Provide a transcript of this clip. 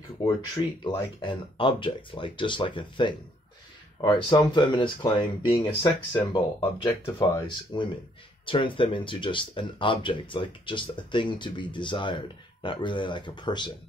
Or treat like an object, like just like a thing. All right, some feminists claim being a sex symbol objectifies women, turns them into just an object, like just a thing to be desired, not really like a person.